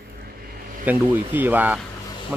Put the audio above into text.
จังดูอีกที่ว่า